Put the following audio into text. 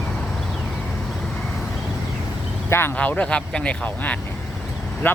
จ้างเขาด้วยครับจังในเขางานเนี่ย